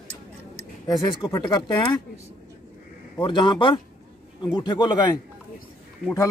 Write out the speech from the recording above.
ऐसे इसको फिट करते हैं और जहाँ पर अंगूठे को लगाएं, अंगूठा।